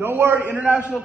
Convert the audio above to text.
Don't worry, international.